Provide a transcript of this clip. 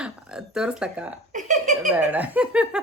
ತೋರಿಸ್ತಕ್ಕ ಬೇಡ.